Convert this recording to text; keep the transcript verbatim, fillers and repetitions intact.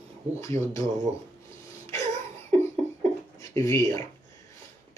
Ух, я дал вам. Веер.